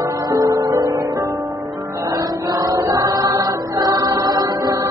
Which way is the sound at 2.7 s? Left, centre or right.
Right.